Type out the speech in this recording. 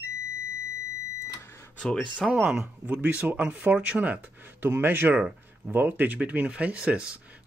So if someone would be so unfortunate to measure voltage between phases,